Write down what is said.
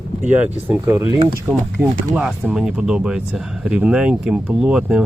Якісним ковролінчиком, таким класним, мені подобається. Рівненьким, плотним.